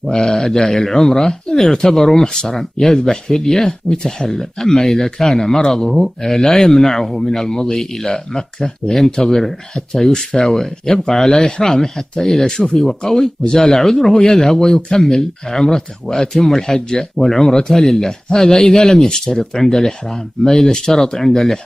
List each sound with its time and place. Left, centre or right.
0.1 s speech: centre
3.9 s speech: centre
11.6 s speech: centre